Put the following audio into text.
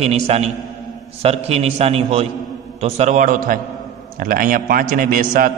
નિશાની, સરખી નિશાની હોય તો સરવાળો થાય. એટલે અહીંયા 5 ને 2 7.